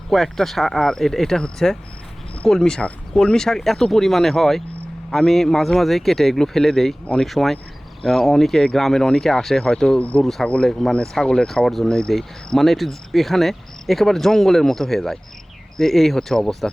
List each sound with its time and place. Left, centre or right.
0.1 s speech: centre
10.0 s speech: left
10.7 s speech: centre
11.4 s speech: centre